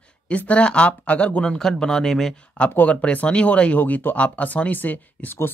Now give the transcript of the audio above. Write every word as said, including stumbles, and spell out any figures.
इस तरह आप अगर गुणनखंड बनाने में आपको अगर परेशानी हो रही होगी तो आप आसानी से इसको।